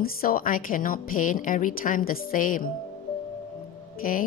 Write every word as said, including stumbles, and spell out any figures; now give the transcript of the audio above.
So I cannot paint every time the same. Okay.